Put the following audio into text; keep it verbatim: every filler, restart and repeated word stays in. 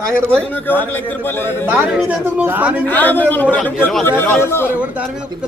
దాని మీద ఎందుకు నువ్వు స్పందించడం? దాని మీద.